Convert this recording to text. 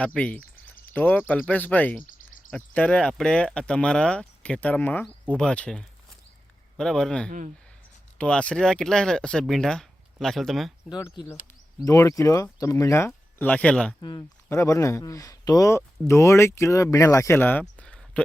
આપી. તો કલ્પેશભાઈ, અત્યારે આપણે આ તમારા ખેતરમાં ઊભા છે, બરાબર ને? તો આશરે આ કેટલા હશે ભીંડા લાખેલા તમે? 1.5 કિલો. 1.5 કિલો તમે ભીંડા લાખેલા, બરાબર ને? તો 1.5 કિલો ભીંડા લાખેલા તો.